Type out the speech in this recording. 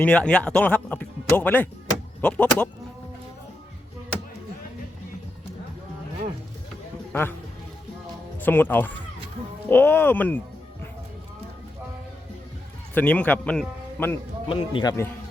นี่ละนี่ละตรงแล้วครับเอาตกไปเลย ตบตบตบ อ่ะ สมุดเอา โอ้มัน สนิมครับมัน นี่ครับนี่